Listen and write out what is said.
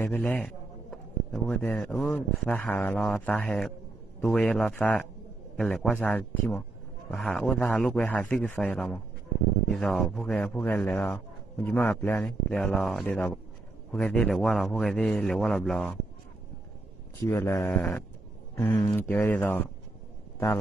ไปแล้ว พวกแต่โอ้สาหาลอสาเห ตัวเอลอสา กันเลยว่าชาที่มอ หาโอ้สาหาลูกไปหาซิกใส่เรามอ ဒီတော့ဖုကဲဖုကဲလေတော့မကြီးမကပလဲနေလေလောဒီတော့ ဖုကဲသေးလေဝါလောဖုကဲသေးလေဝါလောဘလော ချီရလေ ကဲဒီတော့ တာ။